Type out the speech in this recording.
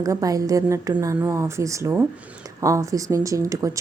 బయలుదేరినట్టున్నాను ఆఫీస్లో. ఆఫీస్ నుంచి ఇంటికి వచ్చే.